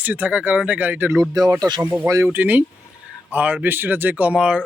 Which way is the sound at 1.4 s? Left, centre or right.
Right.